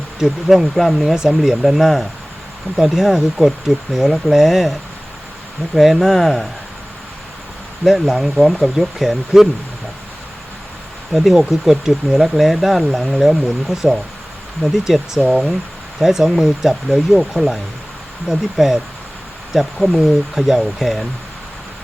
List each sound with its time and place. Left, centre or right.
0.2 s speech: centre
1.1 s speech: centre
5.7 s speech: centre
7.9 s speech: centre
11.1 s speech: centre
16.0 s speech: centre